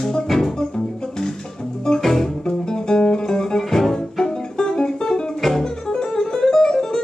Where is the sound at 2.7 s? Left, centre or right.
Left.